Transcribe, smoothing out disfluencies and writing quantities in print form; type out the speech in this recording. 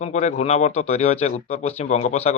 নতুন করে ঘূর্ণাবর্ত তৈরি হয়েছে উত্তর পশ্চিম বঙ্গোপসাগর।